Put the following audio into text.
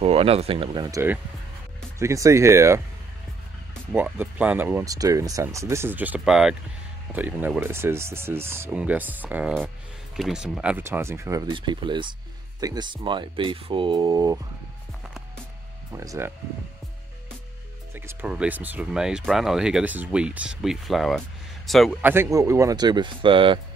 For another thing that we're going to do. So you can see here what the plan that we want to do in a sense. So this is just a bag. I don't even know what this is. This is Ungas giving some advertising for whoever these people is. I think this might be for, what is it? I think it's probably some sort of maize brand. Oh, here you go. This is wheat flour. So I think what we want to do with